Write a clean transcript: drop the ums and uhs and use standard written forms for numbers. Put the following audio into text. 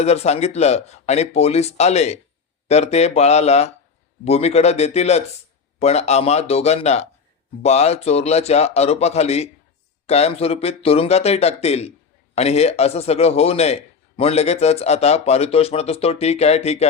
जर सांगितलं आणि पोलीस आले तर ते बाळाला भूमीकडे देतीलच, पण आम्हा दोघांना बाळ चोरल्याच्या आरोपाखाली कायमस्वरूपी तुरुंगातही टाकतील आणि हे असं सगळं होऊ नये म्हणून लगेचच आता पारितोष म्हणत असतो, ठीक आहे, ठीक आहे.